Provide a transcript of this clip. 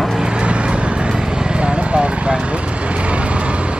ഇതാണ് power bank.